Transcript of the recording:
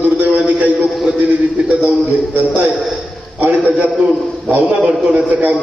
दुर्दैवाने काही लोकप्रतिनिधी तिथं जाऊन करतायत आणि त्याच्यातून भावना भडकवण्याचं काम.